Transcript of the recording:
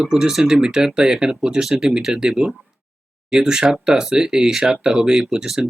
25 centimetre, তাই এখানে 25 centimetre দেব। যেহেতু 7টা আছে, এই 7টা হবে এই 25।